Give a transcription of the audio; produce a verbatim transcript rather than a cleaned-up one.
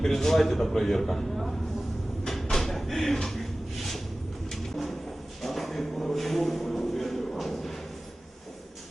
Переживайте, это проверка. Там стоит.